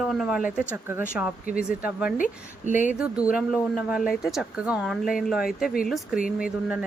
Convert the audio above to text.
ఉన్న వాళ్ళైతే చక్కగా షాప్కి విజిట్ అవ్వండి. లేదు దూరంలో ఉన్న వాళ్ళైతే చక్కగా ఆన్లైన్లో అయితే వీళ్ళు స్క్రీన్ మీద ఉన్న